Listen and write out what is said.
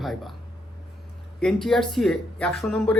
Viva. NTRCA 100 নম্বরের।